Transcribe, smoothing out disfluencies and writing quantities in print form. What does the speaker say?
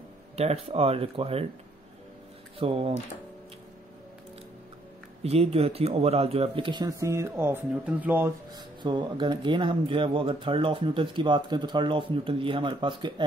That's are required. So ये जो है थी ओवरऑल जो एप्लीकेशन थी of Newton's laws. सो अगर अगेन हम जो है वो अगर third law of Newton's की बात करें तो third law of Newton ये है हमारे पास कि।